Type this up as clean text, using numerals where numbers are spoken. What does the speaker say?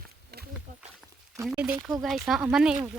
દેખો ગાઈસ, હા, મને એવું.